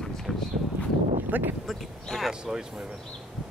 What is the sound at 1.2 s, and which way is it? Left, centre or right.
Speech, right.